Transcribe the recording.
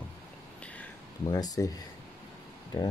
Terima kasih.